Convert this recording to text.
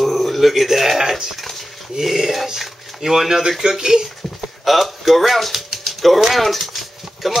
Ooh, look at that. Yes. You want another cookie? Up, go around. Go around. Come